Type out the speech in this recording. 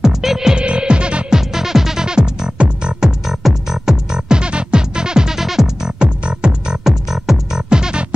(no speech)